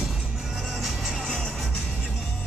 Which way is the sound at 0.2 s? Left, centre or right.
Centre.